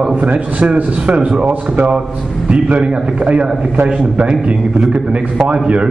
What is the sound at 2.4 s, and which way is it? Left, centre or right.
A man's voice, right.